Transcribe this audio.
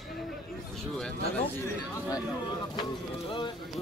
Joue, ouais, vas-y. Ouais.